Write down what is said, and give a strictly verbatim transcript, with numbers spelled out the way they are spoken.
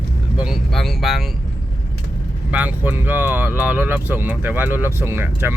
บางบางบาง บางคนก็รอรถรับส่งเนาะแต่ว่ารถรับส่งเนี่ยจะ